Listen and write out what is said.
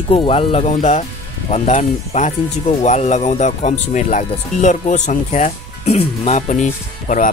को वाल लगाउँदा भन्दा 5 इन्चीको वाल लगाउँदा कम सिमेन्ट लाग्दछ। पिल्लरको सङ्ख्यामा पनि प्रभाव।